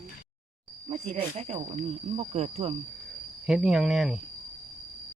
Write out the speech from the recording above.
มันสิได้เขาเจ้าอันนี้ มันบ่เกิดท่วง เห็ดอีหยังแน่นี่